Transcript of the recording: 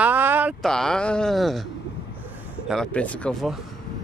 Ah, tá. Ela pensa que eu vou.